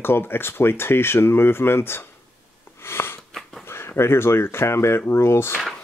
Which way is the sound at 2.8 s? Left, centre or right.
Left.